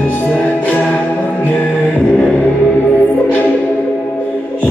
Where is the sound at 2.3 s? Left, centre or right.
Left.